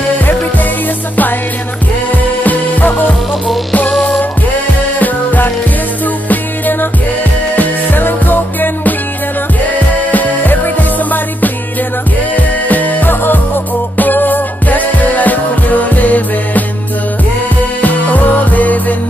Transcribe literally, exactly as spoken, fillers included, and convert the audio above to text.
Every day is a fight and a oh oh oh oh oh. Got kids to feed and a selling coke and weed and a every day somebody bleeding a oh oh oh oh oh. That's the life when you're living in the oh living.